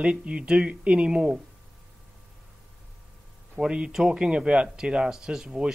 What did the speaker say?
Let you do any more. What are you talking about? Ted asked, his voice